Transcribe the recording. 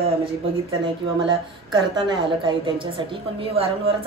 म्हणजे बघितलं नाही किंवा मला करता नाही आलं काही त्यांच्यासाठी. पण मी वारंवार.